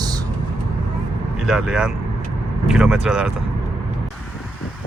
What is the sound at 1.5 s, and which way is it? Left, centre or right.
Speech, centre.